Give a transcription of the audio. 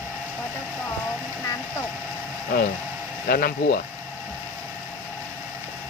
Waterfall น้ำตก เออ แล้วน้ำพุอ่ะ?